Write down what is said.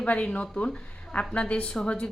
একেবারেই নতুন, আপনাদের সহযোগিতা।